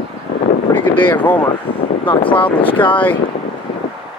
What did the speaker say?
Pretty good day in Homer. Not a cloud in the sky.